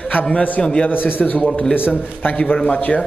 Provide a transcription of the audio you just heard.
Have mercy on the other sisters who want to listen. Thank you very much, yeah?